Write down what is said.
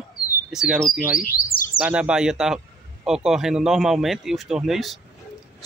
Esse garotinho aí. Lá na Bahia tá ocorrendo normalmente os torneios.